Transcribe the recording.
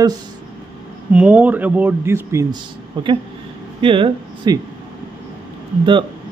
More about these pins. Okay, here see the